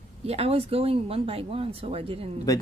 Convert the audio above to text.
Yeah, I was going one by one, so I didn't. But